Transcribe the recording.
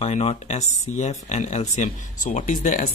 Find out SCF and LCM. So what is the